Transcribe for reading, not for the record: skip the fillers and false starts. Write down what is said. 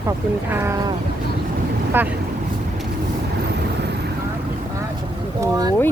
ขอบคุณค่ะ ไป โอ้โห。